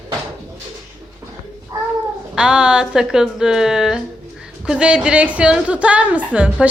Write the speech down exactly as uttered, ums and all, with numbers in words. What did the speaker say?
Aa, takıldı. Kuzey, direksiyonu tutar mısın?